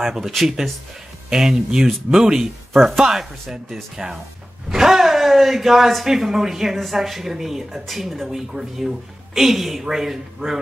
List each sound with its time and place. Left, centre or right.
0.0 s speech: centre
1.3 s speech: centre